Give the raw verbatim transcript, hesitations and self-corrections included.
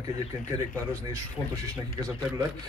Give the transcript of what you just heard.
Egyébként kerékpározni, és fontos is nekik ez a terület.